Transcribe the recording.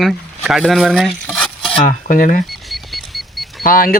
காட்டு தானே பாருங்க. கொஞ்சம் எடுங்க. இங்கே.